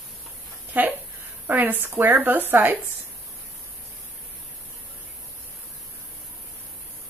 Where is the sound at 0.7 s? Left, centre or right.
Right.